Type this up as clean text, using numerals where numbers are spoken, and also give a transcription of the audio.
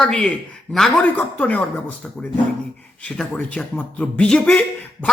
দিয়ে নাগরিকত্ব নেওয়ার ব্যবস্থা করে দেয়নি, সেটা করেছে একমাত্র বিজেপি।